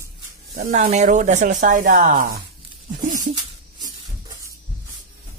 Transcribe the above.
Tenang Neru, udah selesai dah.